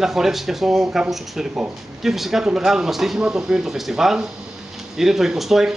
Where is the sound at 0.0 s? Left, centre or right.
Centre.